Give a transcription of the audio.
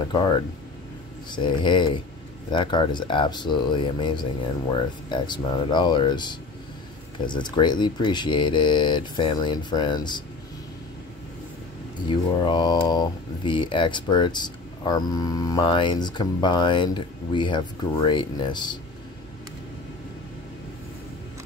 The card. Say, hey, that card is absolutely amazing and worth X amount of dollars, because it's greatly appreciated, family and friends. You are all the experts. Our minds combined, we have greatness.